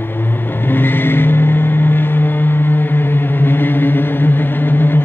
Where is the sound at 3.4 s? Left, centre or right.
Left.